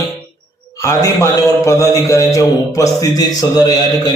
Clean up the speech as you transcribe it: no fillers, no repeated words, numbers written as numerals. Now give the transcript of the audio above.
आदी मान्यवर पदाधिकाऱ्यांच्या उपस्थितीत सदर या ठिकाणी.